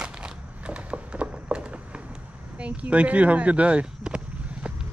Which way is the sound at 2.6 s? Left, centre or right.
Right.